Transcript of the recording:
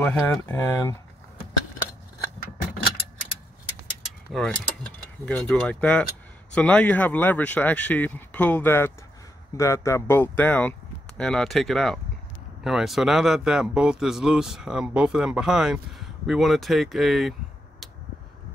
Go ahead and, all right, I'm gonna do it like that. So now you have leverage to actually pull that bolt down and take it out. All right, so now that that bolt is loose, both of them behind, we want to take a